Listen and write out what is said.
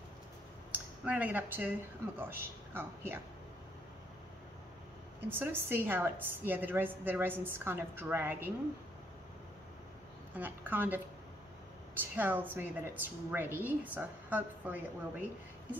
Where did I get up to? Oh my gosh. Oh, here. You can sort of see how it's, yeah, the resin's kind of dragging, and that kind of tells me that it's ready, so hopefully it will be. Is